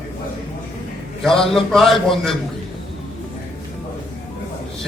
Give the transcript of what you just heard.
খেলাধুলো প্রায় বন্ধের মুখে।